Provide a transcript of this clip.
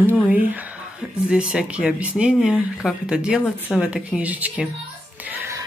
Ну и здесь всякие объяснения, как это делается в этой книжечке.